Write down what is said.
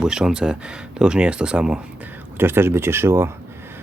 Błyszczące, to już nie jest to samo. Chociaż też by cieszyło.